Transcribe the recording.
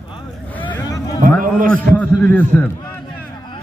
Mana Alloh shifosini bersin.